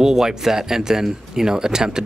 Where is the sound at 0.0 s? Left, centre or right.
Centre.